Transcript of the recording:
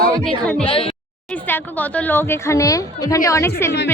এখানে দেখো কত লোক এখানে, এখানটা অনেক সেলিব্রেট।